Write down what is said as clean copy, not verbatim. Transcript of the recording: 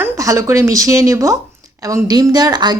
ভালো করে মিশিয়ে নেব এবং ডিম দেওয়ার আগে।